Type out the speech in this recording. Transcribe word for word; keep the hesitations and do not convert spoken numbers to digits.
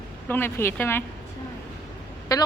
ลงในเพจใช่ไหม ใช่ ไปลง